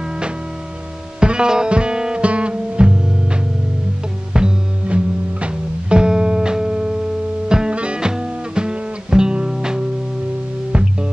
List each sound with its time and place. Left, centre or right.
1.2 s music: right
10.7 s music: right